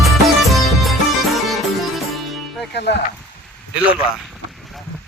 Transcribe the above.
ಬೇಕಲ್ಲ. ನಿಲ್ಲಲ್ವಾ?